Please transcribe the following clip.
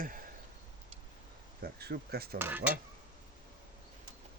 Tak, śrubka stalowa.